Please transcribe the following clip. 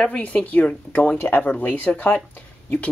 Whatever you think you're going to ever laser cut, you can